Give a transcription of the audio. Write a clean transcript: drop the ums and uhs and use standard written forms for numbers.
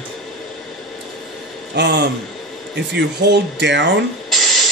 If you hold down.